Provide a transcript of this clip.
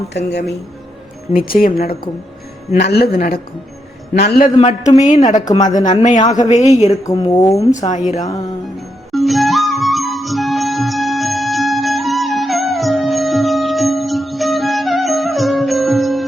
தங்கமே, நிச்சயம் நடக்கும். நல்லது நடக்கும். நல்லது மட்டுமே நடக்கும். அது நன்மையாகவே இருக்கும். ஓம் சாயிராம்.